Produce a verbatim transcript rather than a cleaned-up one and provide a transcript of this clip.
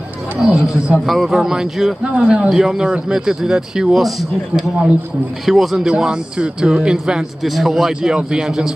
No może przesadzę. However, mind you, the owner admitted that he was Cichutku, pomalutku. He wasn't the one to, to invent this whole idea of the engines.